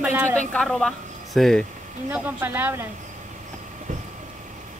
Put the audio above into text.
Manchito en carro va. Sí. Y no con palabras.